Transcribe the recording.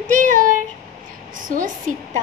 Deer. So Sita.